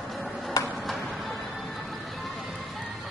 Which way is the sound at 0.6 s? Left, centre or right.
Left.